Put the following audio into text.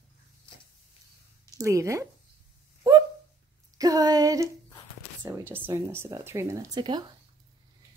Leave it. Whoop. Good. So we just learned this about 3 minutes ago.